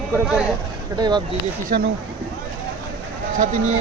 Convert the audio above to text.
করে করবো সেটাই ভাবছি যে কিষাণু ছাতি নিয়ে।